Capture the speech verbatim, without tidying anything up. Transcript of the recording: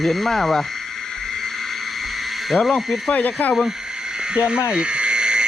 เห็นมาว่ะ เดี๋ยวลองปิดไฟจะเข้าเบิ่ง เทียนมาอีก